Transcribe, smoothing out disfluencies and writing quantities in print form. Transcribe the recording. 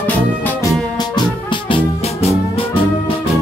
(no speech)